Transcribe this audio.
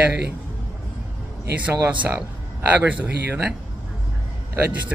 Em São Gonçalo. Águas do Rio, né? Ela destruiu.